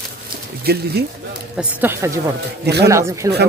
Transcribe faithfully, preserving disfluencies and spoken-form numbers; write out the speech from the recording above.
الجلد دي بس تحفة دي برضه، والله العظيم حلوة.